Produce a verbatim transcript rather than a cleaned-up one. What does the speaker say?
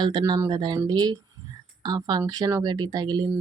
వెళ్తున్నాం కదండి, ఆ ఫంక్షన్ ఒకటి తగిలింది.